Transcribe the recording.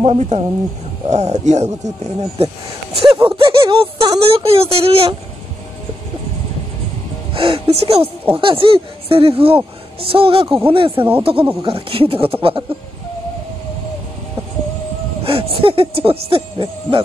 前みたいのに、あ、嫌なこと言ってええねんって。でもておっさんのよく言うセリフやん。しかも同じセリフを小学校5年生の男の子から聞いたこともある。成長してんねんな。